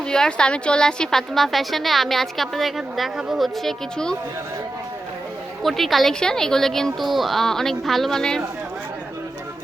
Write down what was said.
Viewers, আমি চলে আসছি ফাতেমা ফ্যাশনে। আমি আজকে আপনাদের এখানে দেখাবো হচ্ছে কিছু কোটির কালেকশন। এগুলো কিন্তু অনেক ভালো মানের।